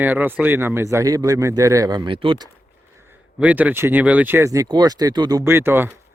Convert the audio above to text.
Рослинами, загиблими деревами. Тут витрачені величезні кошти, тут убито.